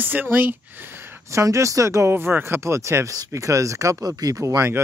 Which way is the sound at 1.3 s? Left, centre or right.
Right.